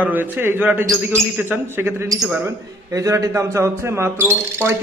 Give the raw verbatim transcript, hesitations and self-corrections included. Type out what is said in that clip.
রয়েছে। এই জোড়াটি যদি কেউ নিতে চান সেক্ষেত্রে নিতে পারবেন। এই জোড়াটির দাম চা হচ্ছে মাত্র পঁয়ত্রিশ।